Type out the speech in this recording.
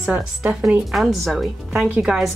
Stephanie and Zoe. Thank you guys.